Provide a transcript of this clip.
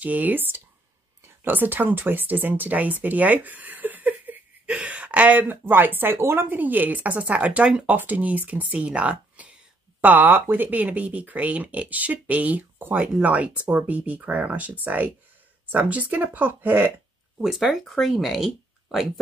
Used. Lots of tongue twisters in today's video. Right, so all I'm going to use, as I say, I don't often use concealer, but with it being a BB cream, it should be quite light, or a BB crayon, I should say. So I'm just going to pop it. Oh, it's very creamy, like